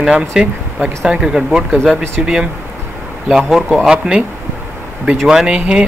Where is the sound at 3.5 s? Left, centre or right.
Centre.